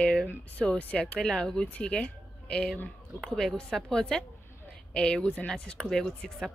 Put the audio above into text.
So siyacela ukuthi ke uqhubeke usupporte ukuze nathi siqhubeke ukuthi.